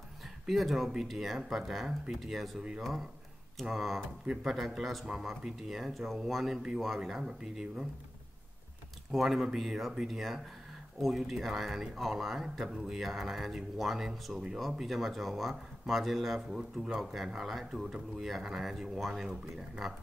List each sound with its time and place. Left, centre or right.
0.5 s speech: centre
3.6 s speech: centre
9.1 s speech: centre